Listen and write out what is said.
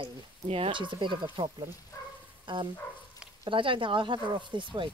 Yeah. Which is a bit of a problem. But I don't think I'll have her off this week.